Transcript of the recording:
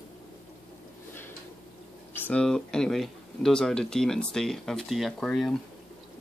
So anyway, those are the demons day of the aquarium.